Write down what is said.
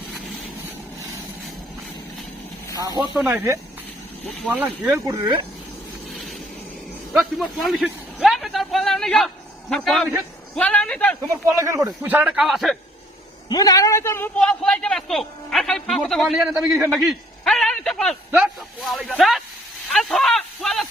কাহো তো নাই রে। মোর পোয়াললা গেল কোটে রে? এ, তুই মোর পোয়াল নিছিস? এ, মুই তোর পোয়াল নাই। মোর পোয়াল নিছিস? পোয়াল নাই তোর। তুই মোর পোয়াল গেল কোটে? তুই ছাড়া একটা কাউ আছে? মুই না আরো নাই তোর, মুই পোয়াল খোলাইতে ব্যস্ত। আর খালি ফাও কথা। মোর পোয়াল নিয়ে নেতামিগিরি নাকি? আরে, আরে, তোর পোয়াল। ধ্যাৎ, তোর পোয়াল। ধ্যাৎ, আর থ, পোয়াল।